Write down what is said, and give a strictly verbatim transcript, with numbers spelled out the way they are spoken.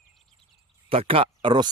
Така.